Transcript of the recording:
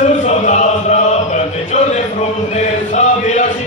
Să zdrav, picior de frunte, sabia și